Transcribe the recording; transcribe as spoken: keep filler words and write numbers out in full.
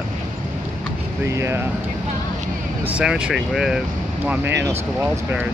The, uh, the cemetery where my man Oscar Wilde's buried.